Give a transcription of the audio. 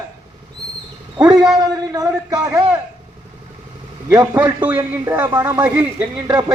குடிகாரர்களின் நலனுக்காக FL2 என்கின்ற மணமகிழ் என்கின்ற